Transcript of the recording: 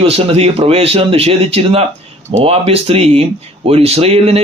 ദൈവസന്നിധിയിൽ പ്രവേശനം നിഷേധിച്ചിരുന്ന മോവാബ്യ സ്ത്രീ ഒരു ഇസ്രയേലിനെ